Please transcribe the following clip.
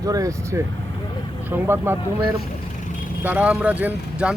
নজরে এসছে। সংবাদ মাধ্যমের দ্বারা আমরা।